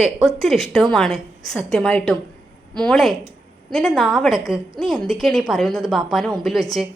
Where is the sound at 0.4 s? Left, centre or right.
Centre.